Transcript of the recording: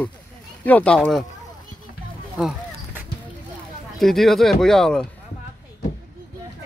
又倒了啊！弟弟的这也不要了。